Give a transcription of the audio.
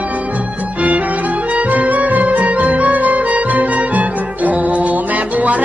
โอ้แม่บัว